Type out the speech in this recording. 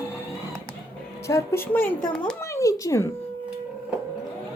Çarpışmayın, tamam mı anneciğim?